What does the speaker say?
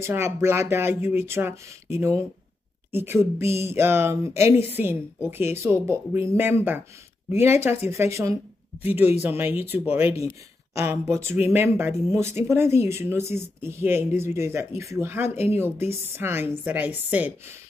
Bladder, urethra, you know, it could be anything. Okay, so but remember, urinary tract infection video is on my YouTube already. But remember, the most important thing you should notice here in this video is that if you have any of these signs that I said,